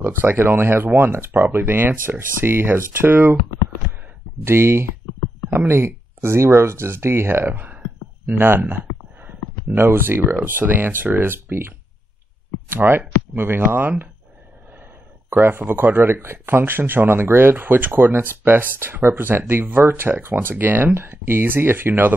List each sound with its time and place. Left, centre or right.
0.0 s speech: right
4.5 s speech: right
7.5 s a sound: right
8.5 s speech: right
12.7 s speech: right
15.2 s speech: right
20.9 s speech: right